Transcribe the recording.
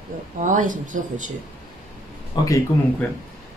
娃娃，你什么时候回去？ Ok, comunque.